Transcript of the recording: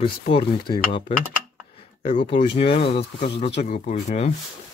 Spornik tej łapy. Ja go poluźniłem, a teraz pokażę, dlaczego go poluźniłem.